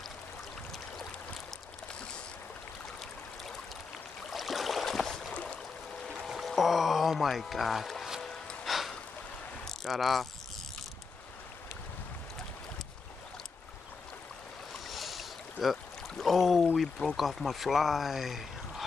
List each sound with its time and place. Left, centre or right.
4.3 s a sound: centre
5.3 s boat: left
6.1 s music: centre
8.6 s a sound: centre
9.8 s speech: centre
14.9 s boat: centre
16.7 s speech: centre